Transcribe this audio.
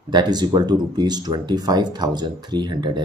That is equal to rupees 25,300।